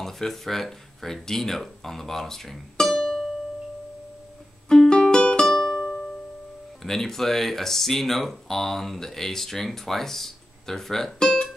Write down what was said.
On the 5th fret for a D note on the bottom string. And then you play a C note on the A string twice, 3rd fret.